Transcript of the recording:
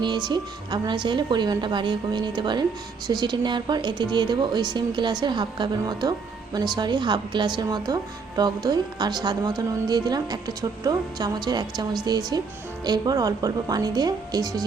নিয়েছি, আপনারা চাইলে পরিমাণটা বাড়িয়ে কমিয়ে নিতে পারেন। সুজিটা নেওয়ার পর এতে দিয়ে দেবো ওই সেম গ্লাসের হাফ কাপের মতো, মানে সরি হাফ গ্লাসের মতো টক দই আর স্বাদ মতো নুন দিয়ে দিলাম। একটা ছোট্ট চামচের এক চামচ দিয়েছি। এরপর অল্প অল্প পানি দিয়ে এই সুজি।